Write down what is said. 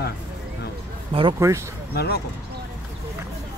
Maroko isto. Maroko.